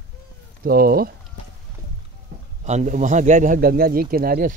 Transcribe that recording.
तो वहाँ गए रहे गंगा जी किनारे।